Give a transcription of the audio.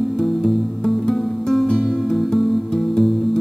(no speech)